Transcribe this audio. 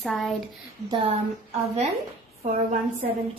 Inside the oven for 170.